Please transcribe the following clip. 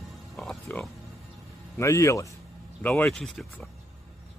А, все. Наелась. Давай чиститься.